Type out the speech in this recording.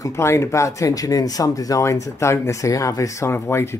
Complain about tension in some designs that don't necessarily have this kind of weighted